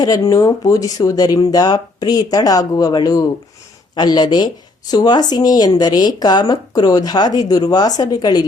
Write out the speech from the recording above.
ಪೂಜಿಸುವುದರಿಂದ ಪ್ರೀತಳಾಗುವವಳು. ಅಲ್ಲದೆ ಸುವಾಸಿನಿ ಎಂದರೆ ಕಾಮಕ್ರೋಧಾದಿ ದುರ್ವಾಸನೆಗಳಿಲ್ಲ.